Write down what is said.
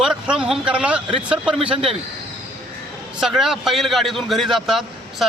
Work from home करायला रितसर permission द्यावी. सगळ्या फाईल गाडीतून घरी जातात.